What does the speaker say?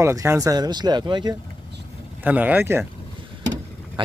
Holat konditsionerimiz ishlayaptimi, aka? Tanaqa, aka.